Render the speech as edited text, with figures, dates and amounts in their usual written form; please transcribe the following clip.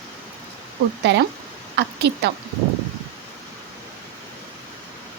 ഉത്തരം അക്കിത്തം.